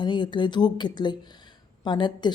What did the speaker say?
घेतलं आहे, धूक घेतलं आहे पाण्यात ते.